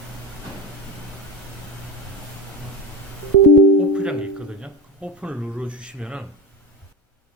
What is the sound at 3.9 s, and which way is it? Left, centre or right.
Speech, centre.